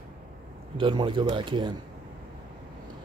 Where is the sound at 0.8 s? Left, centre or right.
Centre.